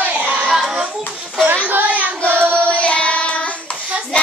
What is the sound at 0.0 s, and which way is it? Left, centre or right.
Child singing, right.